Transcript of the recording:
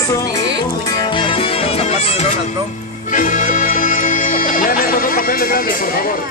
Sí, Los zapatos de Donald Trump. Ya meto dos papeles grandes, por favor.